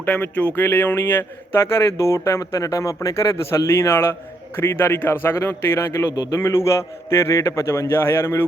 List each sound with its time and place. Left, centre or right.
0.0 s a man's voice: left
2.0 s a man's voice: left